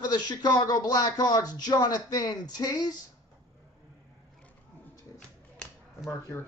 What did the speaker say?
For the Chicago Blackhawks, Jonathan Toews. I mark your